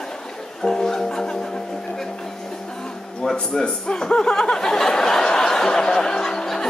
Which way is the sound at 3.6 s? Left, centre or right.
Left.